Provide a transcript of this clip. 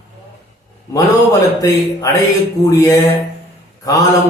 மனோபலத்தை அடையக்கூடிய காலம்.